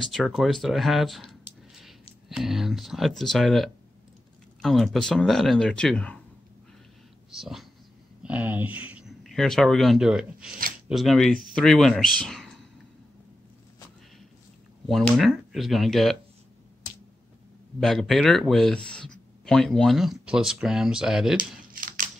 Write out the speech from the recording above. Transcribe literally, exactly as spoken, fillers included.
Turquoise that I had, and I decided I'm gonna put some of that in there too. So, and here's how we're gonna do it. There's gonna be three winners. One winner is gonna get bag of pay dirt with point one plus grams added.